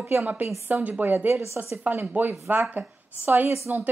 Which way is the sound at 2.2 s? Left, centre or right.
Right.